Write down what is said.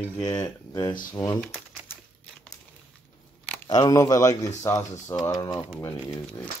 Get this one. I don't know if I like these sauces, so I don't know if I'm going to use these.